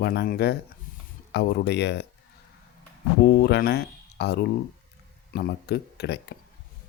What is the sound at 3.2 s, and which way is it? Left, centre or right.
Speech, left.